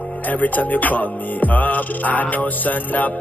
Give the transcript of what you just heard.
Every time you call me up, I know sun up.